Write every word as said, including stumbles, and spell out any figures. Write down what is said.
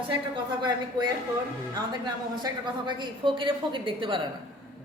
ভাষায় একটা কথা কয়, আমি কই এখন, আমাদের গ্রাম্য ভাষায় একটা কথা কয় কি, ফকিরে ফকির দেখতে পারে না।